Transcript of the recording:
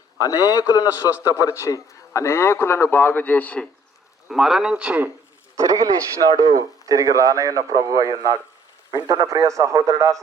అనేకులను స్వస్థపరిచి, అనేకులను బాగు చేసి, మరణించి తిరిగి లేచినాడు. తిరిగి రానయ్యున్న ప్రభు అయి ఉన్నాడు. వింటున్న ప్రియ సహోదరుడా.